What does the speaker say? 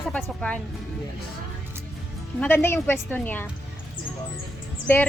Sa pasukan. Yes. Maganda yung pwesto niya. Diba? Very